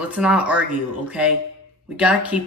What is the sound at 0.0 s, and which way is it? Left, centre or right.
Speech, centre.